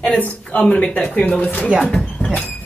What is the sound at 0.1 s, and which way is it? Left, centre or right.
A woman's voice, left.